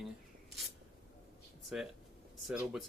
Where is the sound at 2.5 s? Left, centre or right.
Centre.